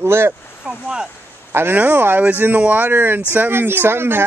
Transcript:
Lip. From what? I don't know. I was in the water and something.